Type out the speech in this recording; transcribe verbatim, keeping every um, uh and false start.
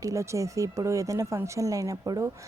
చేసి ఇప్పుడు ఏదైనా ఫంక్షన్లు అయినప్పుడు.